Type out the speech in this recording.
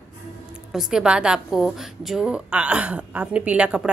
उसके बाद आपको जो आपने पीला कपड़ा।